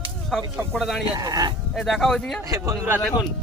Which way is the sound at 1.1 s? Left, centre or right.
Right.